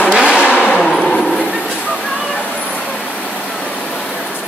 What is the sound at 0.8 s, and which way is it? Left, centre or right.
Vehicle, centre.